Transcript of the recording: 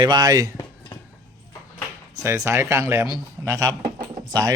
วาย ใส่สายกลางแหลมนะครับ สาย